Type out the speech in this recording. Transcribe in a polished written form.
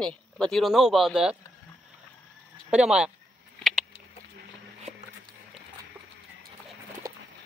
But you don't know about that. Пойдем, Майя.